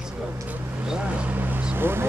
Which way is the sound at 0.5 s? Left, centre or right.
Right.